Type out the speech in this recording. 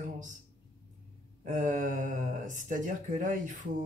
C'est-à-dire que là, il faut.